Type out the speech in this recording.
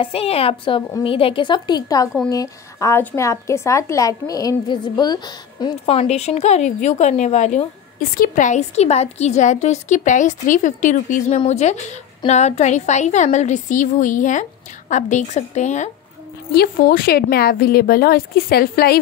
कैसे हैं आप सब? उम्मीद है कि सब ठीक ठाक होंगे। आज मैं आपके साथ लैक्मे इनविजिबल फाउंडेशन का रिव्यू करने वाली हूँ। इसकी प्राइस की बात की जाए तो इसकी प्राइस 350 रुपीज़ में मुझे 25 ml receive हुई है। आप देख सकते हैं ये 4 शेड में अवेलेबल है और इसकी सेल्फ लाइफ।